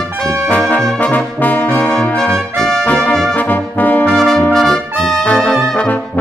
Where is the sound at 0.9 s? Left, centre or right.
Left.